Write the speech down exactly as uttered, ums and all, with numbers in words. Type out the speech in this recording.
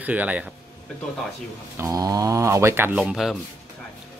คืออะไรครับ เป็นตัวต่อชิวครับ อ๋อ เอาไว้กันลมเพิ่ม ใช่